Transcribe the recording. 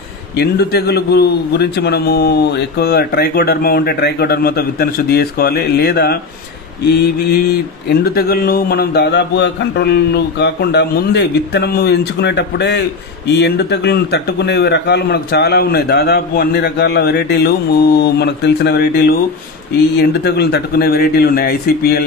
ఎండు తెగులు గురించి మనము ఎక్కువగా ట్రైకోడర్మా ఉంటే ట్రైకోడర్మాతో విత్తన శుద్ధి చేసుకోవాలి. లేదా ఈ ఎండు తెగులను మనం దాదాపుగా కంట్రోల్ కాకుండా ముందే విత్తనము ఎంచుకునేటప్పుడే ఈ ఎండు తెగులను తట్టుకునే రకాలు మనకు చాలా ఉన్నాయి. దాదాపు అన్ని రకాల వెరైటీలు మనకు తెలిసిన వెరైటీలు ఈ ఎండు తెగులను తట్టుకునే వెరైటీలు ఉన్నాయి. ICPL.